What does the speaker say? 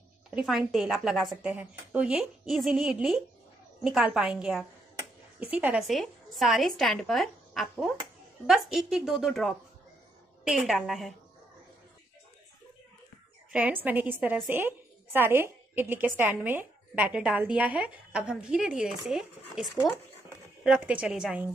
Refined तेल आप लगा सकते हैं, तो ये इजीली इडली निकाल पाएंगे आप। इसी तरह से सारे स्टैंड पर आपको बस एक एक दो दो ड्रॉप तेल डालना है। फ्रेंड्स, मैंने इस तरह से सारे इडली के स्टैंड में बैटर डाल दिया है। अब हम धीरे धीरे से इसको रखते चले जाएंगे।